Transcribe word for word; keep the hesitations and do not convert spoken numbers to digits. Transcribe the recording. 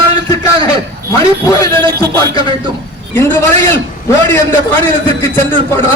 உதாரணத்துக்காக மணிப்பூரை நினைத்து பார்க்க வேண்டும். இன்று வரையில் மோடி அந்த மாநிலத்திற்கு சென்றிருப்பார்.